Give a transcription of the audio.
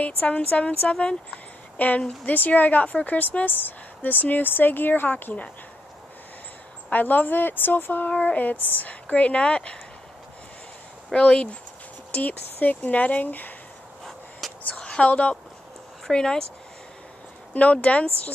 8777, and this year I got for Christmas this new Seggear hockey net. I love it so far. It's great net. Really deep, thick netting. It's held up pretty nice. No dents.